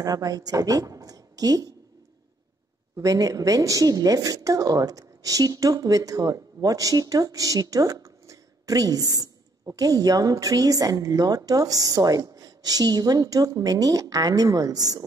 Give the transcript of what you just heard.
Sarabhai Cherry ki when she left the earth, she took with her, what she took? She took trees, okay, young trees and lot of soil. She even took many animals.